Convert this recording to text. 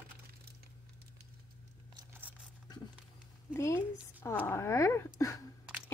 These are